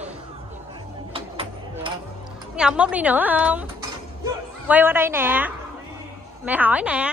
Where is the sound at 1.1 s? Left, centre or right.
Centre.